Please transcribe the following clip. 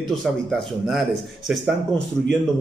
Habitacionales, se están construyendo.